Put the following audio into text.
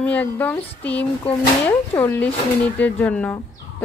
আমি একদম স্টিম কমিয়ে 40 মিনিটের জন্য। তো।